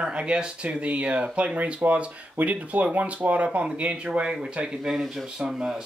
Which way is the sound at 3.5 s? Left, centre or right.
Right.